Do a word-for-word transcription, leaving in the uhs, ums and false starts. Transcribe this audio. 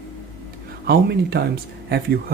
How many times have you